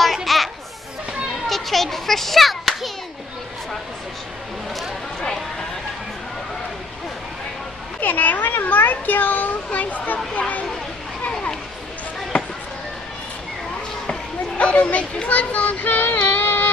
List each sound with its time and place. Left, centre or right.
0.0 s children playing: centre
1.5 s children playing: centre
5.2 s a sound: centre
8.0 s a sound: left
9.7 s speech: left
14.6 s speech: left
16.3 s music: left